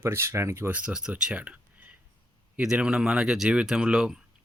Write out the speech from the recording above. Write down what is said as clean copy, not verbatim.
పరచడానికి వస్తూ వచ్చాడు. ఈ దినమున మన జీవితంలో.